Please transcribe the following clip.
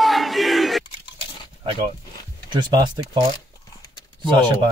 I got Drewspastic Fart, Sasha